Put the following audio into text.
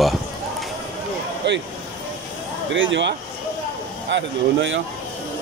Oy. Dire nyo ha? Ah, nunoy oh.